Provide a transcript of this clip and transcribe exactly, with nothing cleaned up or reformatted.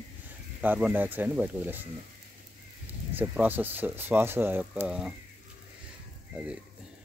Carbon డైఆక్సైడ్ని బయటకు వదిలేస్తుంది. So process శ్వాస యొక్క అది.